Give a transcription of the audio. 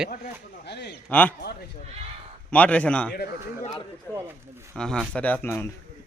Motor వేసానా? ఆహా, సరే వేస్తున్నాను.